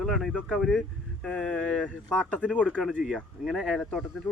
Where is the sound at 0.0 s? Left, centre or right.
Centre.